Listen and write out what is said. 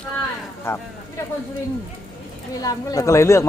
ครับ มีแต่คนสุรินทร์บุรีรัมย์ก็เลย แล้วก็เลยเลือก